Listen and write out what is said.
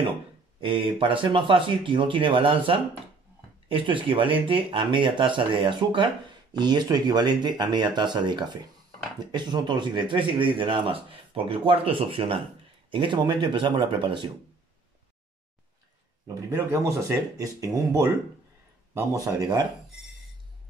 Bueno, para hacer más fácil, quien no tiene balanza, esto es equivalente a media taza de azúcar y esto es equivalente a media taza de café. Estos son todos los ingredientes, tres ingredientes nada más, porque el cuarto es opcional. En este momento empezamos la preparación. Lo primero que vamos a hacer es, en un bol, vamos a agregar